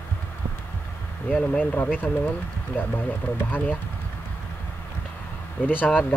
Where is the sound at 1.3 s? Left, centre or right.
Left.